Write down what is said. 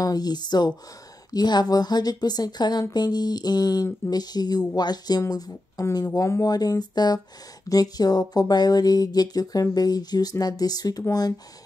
Yeast. So you have 100% cotton panty, and make sure you wash them with, I mean, warm water and stuff. Drink your probiotic, get your cranberry juice, not the sweet one.